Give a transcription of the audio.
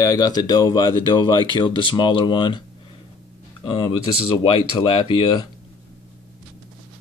I got the Dovii. The Dovii killed the smaller one. But this is a white tilapia.